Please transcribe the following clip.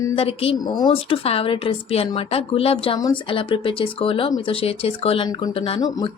అందరికీ most favourite recipe అనమాట. గులాబ్ జామున్స్ ఎలా ప్రిపేర్ చేసుకోవాలో మీతో షేర్ చేసుకోవాలనుకుంటున్నాను.